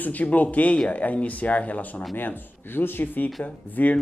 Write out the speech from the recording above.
Isso te bloqueia a iniciar relacionamentos? Justifica vir.